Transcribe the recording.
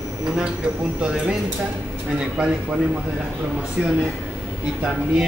Un amplio punto de venta en el cual disponemos de las promociones y también.